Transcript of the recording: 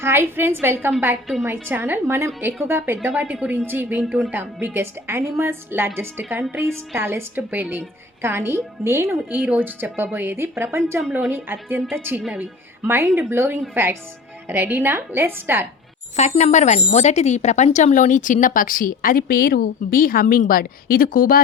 Hi friends, welcome back to my channel. మనం ఎక్కువగా పెద్దవాటి గురించి వింటుంటాం, biggest animals, largest countries, tallest building. కానీ నేను ఈరోజు చెప్పబోయేది ప్రపంచంలోని అత్యంత చిన్నవి, mind blowing facts. రెడీనా? Let's start. Fact number 1. మొదటిది ప్రపంచంలోని చిన్న పక్షి. అది పేరు be humming bird. ఇది కూబా.